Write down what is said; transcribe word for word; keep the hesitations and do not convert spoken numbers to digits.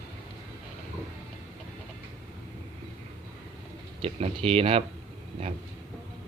เจ็ดนาทีนะครับนะครับ